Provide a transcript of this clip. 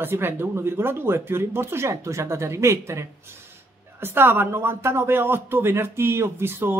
Si prende 1,2 più rimborso 100, ci andate a rimettere. Stava a 99,8 venerdì, ho visto.